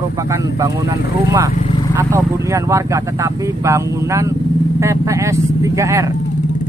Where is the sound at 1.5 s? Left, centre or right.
Centre.